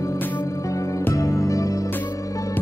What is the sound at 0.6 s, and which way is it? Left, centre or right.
Music, left.